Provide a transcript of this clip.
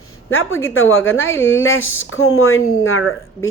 Naa poy gitawagan na less common nga.